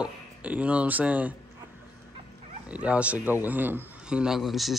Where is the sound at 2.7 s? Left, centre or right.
Centre.